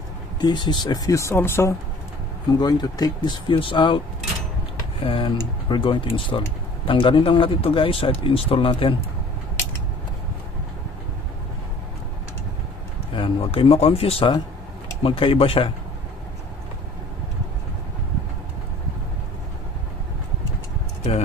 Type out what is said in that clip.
This is a fuse also. I'm going to take this fuse out and we're going to install. Tanggalin lang natin ito guys at install natin. Yan, huwag kayong ma-confuse ha. Magkaiba siya. Yan.